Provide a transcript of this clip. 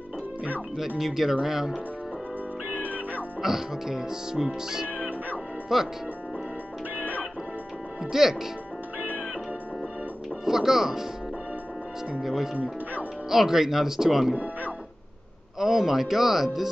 And letting you get around. Okay, swoops. Fuck. You dick. Fuck off. Just gonna get away from you. Oh, great, now there's two on me. Oh my god, this